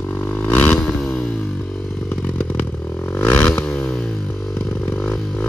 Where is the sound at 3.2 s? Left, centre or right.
Left.